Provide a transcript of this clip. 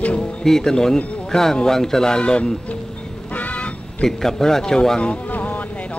ที่ถนนข้างวังสลานลม ติดกับพระราชวัง